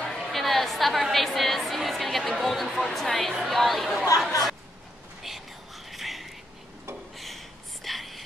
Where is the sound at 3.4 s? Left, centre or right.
Centre.